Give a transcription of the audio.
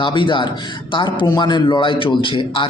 দাবিদার তার প্রমাণের লড়াই চলছে। আর।